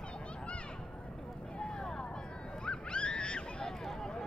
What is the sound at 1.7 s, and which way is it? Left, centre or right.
Vehicle, centre.